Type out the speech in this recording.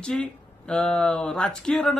राजकीय.